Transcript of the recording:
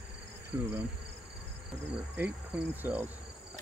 Two of them. There were 8 queen cells.